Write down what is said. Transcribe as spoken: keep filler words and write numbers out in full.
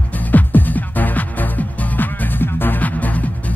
(no speech)